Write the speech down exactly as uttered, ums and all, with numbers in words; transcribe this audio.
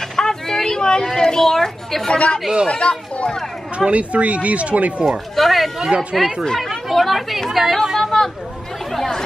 I have thirty-one, thirty-four. Get four more things. I got four. twenty-three, he's twenty-four. Go ahead. You got twenty-three. Four more things, guys. No, Mom, Mom.